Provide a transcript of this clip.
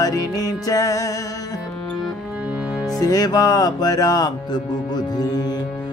च सेवा परां तु बुबुधे।